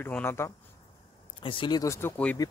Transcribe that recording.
होना था। इसीलिए दोस्तों कोई भी।